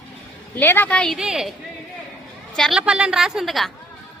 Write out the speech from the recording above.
లేదాకా ఇది చెర్లపల్లి అని రాసి ఉందిగా.